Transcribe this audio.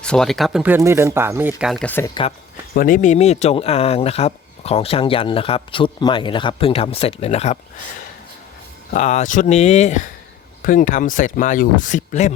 สวัสดีครับเพื่อนๆมีดเดินป่ามีดการเกษตรครับ วันนี้มีมีดจงอางนะครับของช่างยันนะครับ ชุดใหม่นะครับเพิ่งทำเสร็จเลยนะครับ ชุดนี้ เพิ่งทำเสร็จมาอยู่ 10 เล่ม